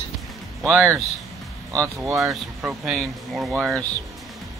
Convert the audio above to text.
Wires, lots of wires, some propane, more wires.